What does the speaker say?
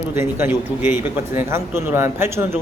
되니까 요 두 개 200바트 되니까 한국 돈으로 한 8,000원 정도.